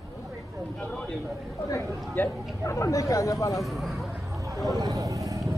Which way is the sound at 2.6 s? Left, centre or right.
Left.